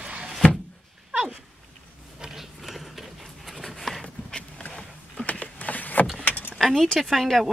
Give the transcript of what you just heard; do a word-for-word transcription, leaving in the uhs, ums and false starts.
Oh! I need to find out what